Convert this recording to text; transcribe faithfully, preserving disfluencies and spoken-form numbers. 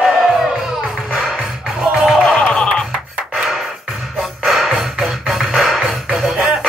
(no speech)